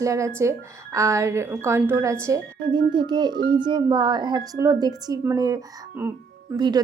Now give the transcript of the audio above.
আছে আর কন্ট্যুর আছে। দিন থেকে এই যে হ্যাক্সগুলো দেখছি, মানে ভিডিও।